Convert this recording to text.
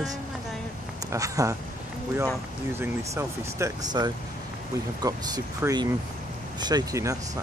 No, I don't. We are using the selfie stick, so we have got supreme shakiness.